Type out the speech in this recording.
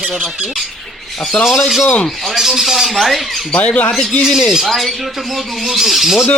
পাখি। আসসালামু আলাইকুম। ওয়ালাইকুম সালাম ভাই। ভাই, এগুলো হাতে কি জিনিস? ভাই, এগুলো হচ্ছে মধু, মধু। মধু।